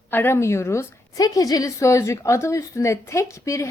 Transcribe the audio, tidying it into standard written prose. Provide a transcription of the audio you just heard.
Aramıyoruz. Tek heceli sözcük adı üstünde tek bir